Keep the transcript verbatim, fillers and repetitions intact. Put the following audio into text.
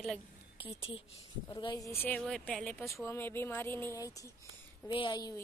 लगी थी। और गाइस इसे वो पहले पशुओं में बीमारी नहीं आई थी, वे आई हुई।